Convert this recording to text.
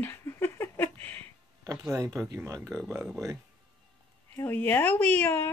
I'm playing Pokemon Go, by the way. Hell yeah, we are.